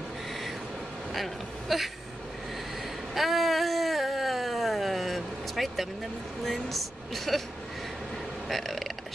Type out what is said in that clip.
I don't know. Is my thumb in the lens? Oh my gosh.